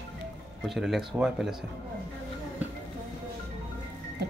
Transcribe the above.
कुछ रिलैक्स हुआ है पहले से?